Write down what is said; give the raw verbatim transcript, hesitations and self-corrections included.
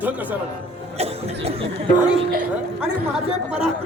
कशाला? आणि आणि माझे पराक्रम.